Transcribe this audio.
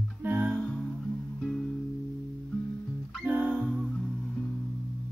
No. No.